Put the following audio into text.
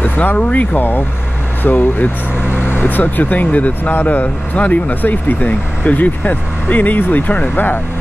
It's not a recall, so it's such a thing that it's not even a safety thing, because you can easily turn it back.